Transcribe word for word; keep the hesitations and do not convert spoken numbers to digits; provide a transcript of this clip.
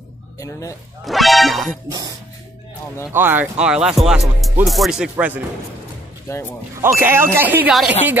Internet? Nah. I don't know. All right, all right, last one, last one. Who's the forty-sixth president? There ain't one. Okay, okay, he got it, he got it.